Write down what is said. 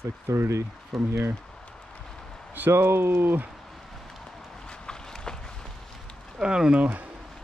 Like 30 from here. So I don't know.